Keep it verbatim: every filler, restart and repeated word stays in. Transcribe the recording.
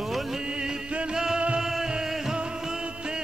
झोली फैलाए हम।